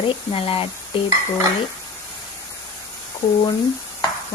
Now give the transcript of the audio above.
നല്ല അടിപൊളി കൂൺ.